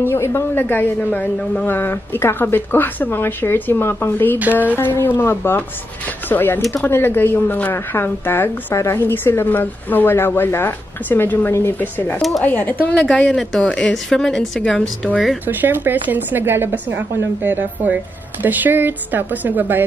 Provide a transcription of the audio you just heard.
Yung ibang lagayan naman ng mga ikakabit ko sa mga shirts, yung mga pang-label, sayang yung mga box. So, ayan, dito ko nilagay yung mga hang tags para hindi sila mawala-wala kasi medyo maninipis sila. So, ayan, itong lagayan na to is from an Instagram store. So, syempre, since naglalabas nga ako ng pera for the shirts, tapos nagbabayad